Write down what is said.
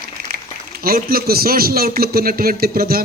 Outlook, social outlook ఉన్నటువంటి ప్రధాన.